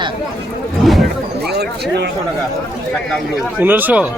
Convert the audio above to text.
1500।